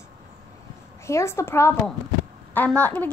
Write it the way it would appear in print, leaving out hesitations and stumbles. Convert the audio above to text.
Here's the problem. I'm not going to